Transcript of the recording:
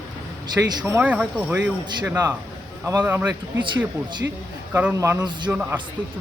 সেই সময় হয়তো হয়ে উঠছে না, আমরা একটু পিছিয়ে পড়ছি, কারণ মানুষজন আসতে একটু।